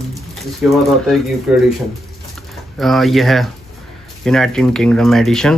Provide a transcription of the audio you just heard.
इसके बाद आता है यूके एडिशन। ये है United kingdom addition.